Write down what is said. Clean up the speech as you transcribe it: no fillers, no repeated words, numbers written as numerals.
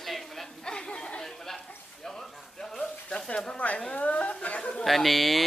จะเสิร์ฟสักหน่อยเถอะ ตอนนี้